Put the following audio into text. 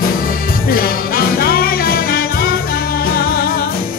La la la la la la.